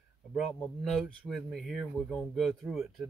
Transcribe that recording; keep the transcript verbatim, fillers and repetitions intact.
I brought my notes with me here, and we're gonna go through it today.